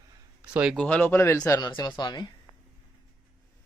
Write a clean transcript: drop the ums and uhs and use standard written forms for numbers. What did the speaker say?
So ఈ గుహ లోపల వెలిసారు నరసింహస్వామి.